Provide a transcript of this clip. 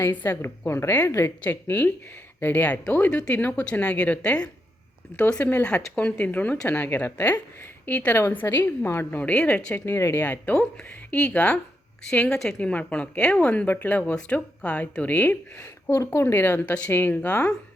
ನೈಸಾಗಿ ರುಬ್ಕೊಂಡ್ರೆ red chutney ready ಆಯಿತು. ಇದು ತಿನ್ನೋಕ್ಕೂ ಚೆನ್ನಾಗಿರುತ್ತೆ, ದೋಸೆ ಮೇಲೆ ಹಚ್ಕೊಂಡು ತಿಂದ್ರೂ ಚೆನ್ನಾಗಿರುತ್ತೆ. ಈ ಥರ ಒಂದು ಸರಿ ಮಾಡಿ ನೋಡಿ. ರೆಡ್ ಚಟ್ನಿ ರೆಡಿ ಆಯಿತು. ಈಗ ಶೇಂಗಾ ಚಟ್ನಿ ಮಾಡ್ಕೊಳಕ್ಕೆ ಒಂದು ಬಟ್ಲಾಗುವಷ್ಟು ಕಾಯಿ ತುರಿ, ಹುರ್ಕೊಂಡಿರೋಂಥ ಶೇಂಗಾ.